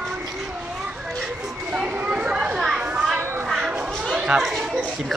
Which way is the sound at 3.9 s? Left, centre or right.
Centre.